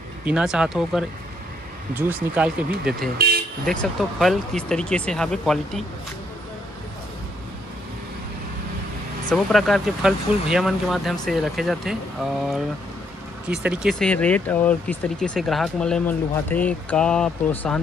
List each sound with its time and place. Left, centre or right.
0.2 s speech: centre
3.2 s vehicle: right
4.2 s speech: centre
9.3 s speech: centre
13.7 s speech: centre